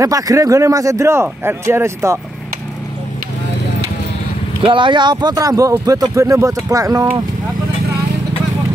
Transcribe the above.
Pagere nggone Mas Endro, JR sitok. Gak layak apa tra mbok ubet-ubetne mbok ceklekno. Aku nek angin ceklek.